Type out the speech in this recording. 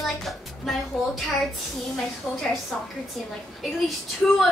Like my whole entire team, my whole entire soccer team, like at least two.